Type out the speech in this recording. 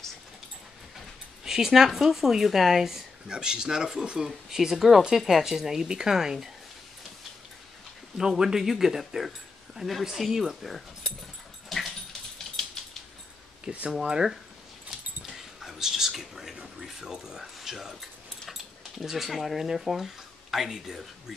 She's not foo-foo, you guys. Yep, she's not a foo-foo. She's a girl too, Patches. Now you be kind. No wonder you get up there. I never seen you up there. Get some water. I was just getting ready to refill the jug. Is there some water in there for him? I need to